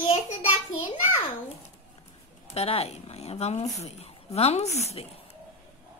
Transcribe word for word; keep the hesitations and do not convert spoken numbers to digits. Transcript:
E esse daqui não. Peraí, mãe, vamos ver. Vamos ver.